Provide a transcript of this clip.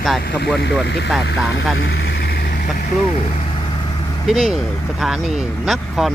กาศขบวนด่วนที่ 83 กัน สักครู่ ที่นี่สถานีนคร